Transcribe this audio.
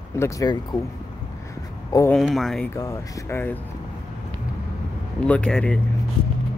It looks very cool. Oh my gosh, guys. Look at it.